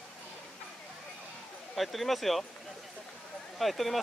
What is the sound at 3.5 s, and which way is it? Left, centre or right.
Speech, centre.